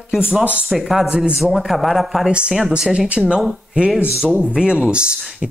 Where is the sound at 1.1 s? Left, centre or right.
Centre.